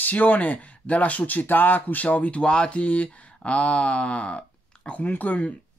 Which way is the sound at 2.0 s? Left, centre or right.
Left.